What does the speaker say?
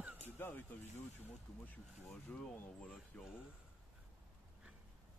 C'est bien avec ta vidéo, tu montres que moi je suis courageux, on envoie la fille en haut.